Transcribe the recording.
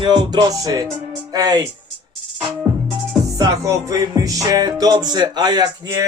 Droższy. Ej! Zachowujmy się dobrze, a jak nie,